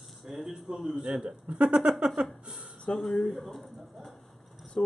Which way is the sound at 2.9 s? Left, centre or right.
Left.